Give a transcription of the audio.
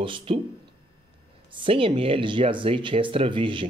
Gosto, 100 ml de azeite extra virgem.